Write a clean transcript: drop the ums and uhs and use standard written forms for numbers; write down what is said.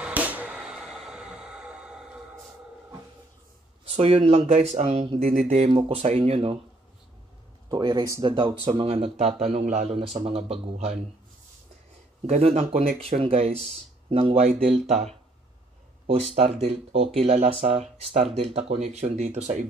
So yun lang guys ang dinidemo ko sa inyo, no? To erase the doubt sa mga nagtatanong, lalo na sa mga baguhan. Ganun ang connection guys ng Y delta o star delta o kilala sa star delta connection dito sa